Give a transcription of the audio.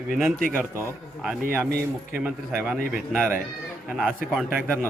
विनंती करतो आणि आम्ही मुख्यमंत्री साहेबांनाही भेटणार आहे, कारण असे कॉन्ट्रॅक्टर.